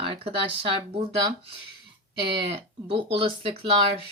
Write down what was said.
Arkadaşlar burada bu olasılıklar.